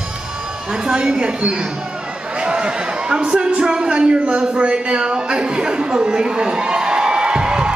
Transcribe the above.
That's all you get for now. I'm so drunk on your love right now. I can't believe it.